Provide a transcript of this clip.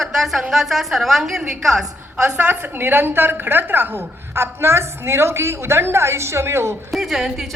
मतदारसंघाचा सर्वांगीण विकास असाच निरंतर घडत राहो. आपणास निरोगी उदंड आयुष्य मिळो. जयंतीच्या.